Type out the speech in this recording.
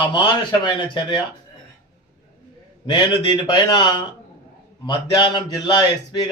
అమానుషమైన చర్య. నేను దీనిపైన మధ్యాహ్నం జిల్లా ఎస్పీ.